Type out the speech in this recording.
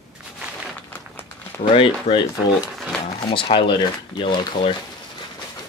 Bright, bright Volt, almost highlighter yellow color.